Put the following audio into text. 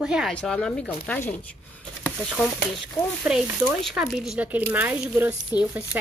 Reais lá no Amigão, tá, gente? Essas comprinhas. Comprei dois cabides daquele mais grossinho, foi